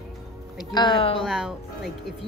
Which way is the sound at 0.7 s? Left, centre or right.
Centre.